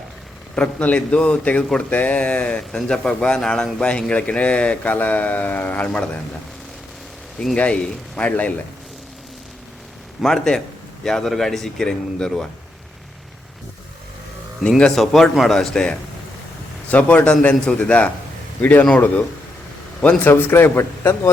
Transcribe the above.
ಟ್ರಕ್ನಲ್ಲಿದ್ದು ತೆಗೆದುಕೊಡ್ತೆ, ಸಂಜಪ್ಪಗೆ ಬಾ, ನಾಳಂಗೆ ಬಾ, ಹಿಂಗೆ ಹೇಳ್ಕೊಂಡೆ ಕಾಲ ಹಾಳು ಮಾಡ್ದೆ ಅಂದ. ಹಿಂಗಾಗಿ ಮಾಡಲ ಇಲ್ಲ. ಮಾಡ್ತೆ, ಯಾವ್ದಾದ್ರು ಗಾಡಿ ಸಿಕ್ಕಿರ ಹಿಂಗೆ ಮುಂದರುವ. ನಿಂಗೆ ಸಪೋರ್ಟ್ ಮಾಡೋ ಅಷ್ಟೇ. ಸಪೋರ್ಟ್ ಅಂದ್ರೆ ಏನು ಸೂತಿದ? ವಿಡಿಯೋ ನೋಡೋದು, ಒಂದು ಸಬ್ಸ್ಕ್ರೈಬ್ ಬಟನ್.